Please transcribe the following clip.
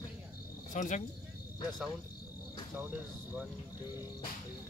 Sound check. Yeah, sound. Sound is 1, 2, 3.